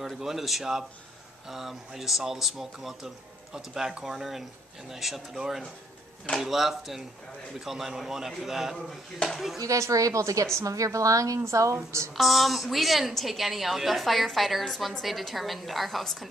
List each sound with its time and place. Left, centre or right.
0.0 s a woman's voice: centre
6.4 s a woman's voice: centre
8.7 s speech: centre
9.7 s a woman's voice: right
12.2 s a woman's voice: centre